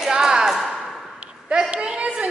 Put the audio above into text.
Job. The thing is, when